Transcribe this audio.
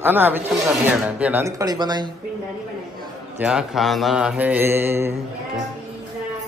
અને આવી ચમચા ભેડાની કઢી બનાવી. क्या खाना है?